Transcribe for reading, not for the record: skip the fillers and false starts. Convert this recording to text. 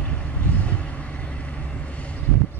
(no speech)